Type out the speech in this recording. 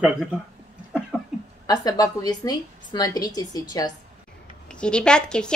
Как это? А собаку весны смотрите сейчас. Ребятки, всем.